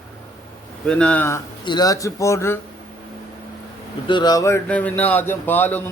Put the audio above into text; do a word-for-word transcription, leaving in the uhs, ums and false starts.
പിന്നെ ഇലാച്ചി പൗഡർ ഇട്ട് റവ ഇട്ട് പിന്നെ ആദ്യം പാലൊന്ന്.